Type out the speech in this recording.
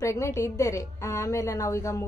Pregnant ಇದ್ದೆ ರೀ. ಆಮೇಲೆ ನಾವು ಈಗ.